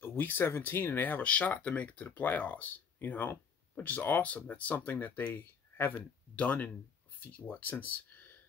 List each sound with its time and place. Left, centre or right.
0.0 s speech: left